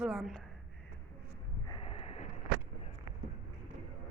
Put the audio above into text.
Lan.